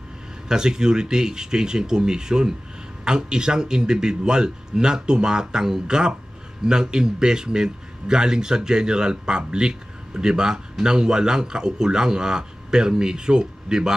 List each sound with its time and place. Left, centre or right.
0.5 s a man's voice: centre